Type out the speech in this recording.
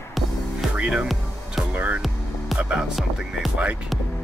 Freedom to learn about something they like.